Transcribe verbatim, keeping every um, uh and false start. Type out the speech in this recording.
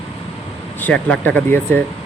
সে এক লাখ টাকা দিয়েছে।